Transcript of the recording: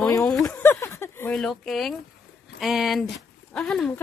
We're looking and Ah, naman.